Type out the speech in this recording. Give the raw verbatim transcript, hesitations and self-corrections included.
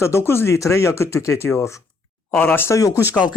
dokuz litre yakıt tüketiyor. Araçta yokuş kalkış.